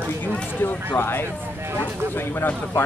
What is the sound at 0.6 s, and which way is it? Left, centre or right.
Speech, left.